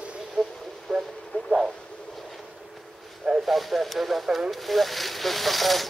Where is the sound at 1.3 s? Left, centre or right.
Left.